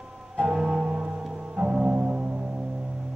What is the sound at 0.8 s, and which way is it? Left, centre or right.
Music, right.